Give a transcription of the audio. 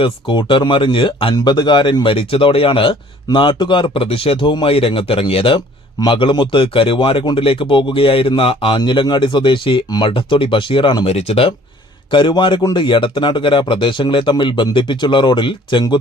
Scooter മറിഞ്ഞ് 50-കാരൻ മരിച്ചതോടെയാണ് നാട്ടുകാർ പ്രതിഷേധവുമായി രംഗത്തിറങ്ങിയത്. മകളുമൊത്ത് കരുവാരക്കുണ്ടിലേക്ക് പോകുകയായിരുന്ന ആഞ്ഞിലങ്ങാടി സ്വദേശി മഠത്തൊടി ബഷീറാണ് മരിച്ചത്. കരുവാരക്കുണ്ട് എടത്തനാട്ടുകര പ്രദേശങ്ങളെ തമ്മിൽ ബന്ധിപ്പിച്ചുള്ള റോഡിൽ.